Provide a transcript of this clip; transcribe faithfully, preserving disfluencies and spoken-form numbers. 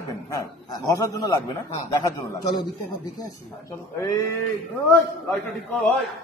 হ্যাঁ, ঘষার জন্য লাগবে না, দেখার জন্য লাগবে। চলো ওদিকটা একবার দেখে আসি। চলো, এই লাইটটা ঠিক করো ভাই।